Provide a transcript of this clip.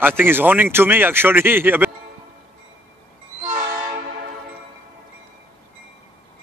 I think he's running to me actually.